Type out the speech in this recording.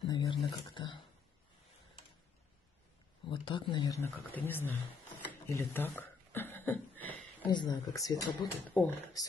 Наверное, как-то вот так, наверное, как-то, не знаю. Или так. Не знаю, как свет работает. О, все.